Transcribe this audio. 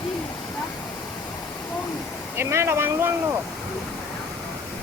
เอ็มม่าระวังร่วงลูก